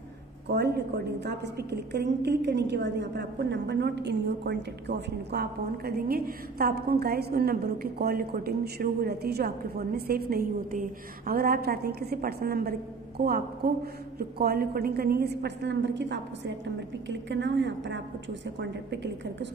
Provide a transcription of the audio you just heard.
Call recording, तो आप इस पर क्लिक करेंगे। क्लिक करने के बाद यहाँ पर आपको number not in your contact के ऑप्शन को आप ऑन कर देंगे तो आपको गाइस उन नंबरों की कॉल रिकॉर्डिंग शुरू हो जाती है जो आपके फ़ोन में सेव नहीं होते हैं। अगर आप चाहते हैं किसी पर्सनल नंबर को आपको कॉल रिकॉर्डिंग करनी है किसी पर्सनल नंबर की, तो आपको सेलेक्ट नंबर पर क्लिक करना हो। यहाँ पर आपको चूज कॉन्टैक्ट पर क्लिक करके।